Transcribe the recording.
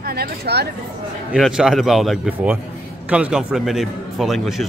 I never tried it before. You never tried a boiled egg before. Connor's gone for a mini full English as